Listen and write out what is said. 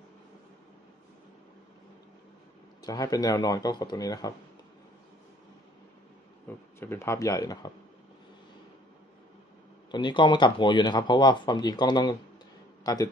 จะให้เป็นแนวนอนก็กดตรงนี้นะครับ จะเป็นภาพใหญ่นะครับ ตอนนี้กล้องมันกลับหัวอยู่นะครับ เพราะว่าความจริงกล้องต้องการติด